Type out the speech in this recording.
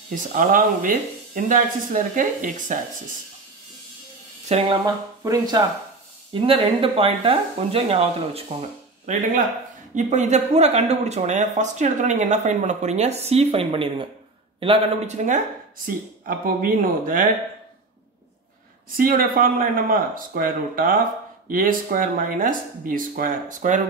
Is along with எந்த ஆக்சிஸில் இருக்கு? X axis. சரிங்களாம்மா? புரிஞ்சா? இந்த ரெண்டு பாயிண்ட்டை கொஞ்சம் ஞாபகத்தில் வச்சுக்கோங்க. ரைட்டுங்களா? இப்போ இதை பூரா கண்டுபிடிச்ச உடனே ஃபர்ஸ்ட் இடத்துல நீங்கள் என்ன ஃபைன் பண்ண போறீங்க? சி ஃபைன் பண்ணிடுங்க. எல்லாம் கண்டுபிடிச்சிடுங்க சி. அப்போ we know that C உடைய ஃபார்முலா என்னம்மா? Square root of a square minus b square. Square root.